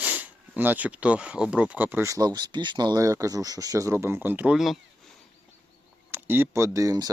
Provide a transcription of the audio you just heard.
Начебто обробка пройшла успішно, але я кажу, що ще зробимо контрольну. І подивимося.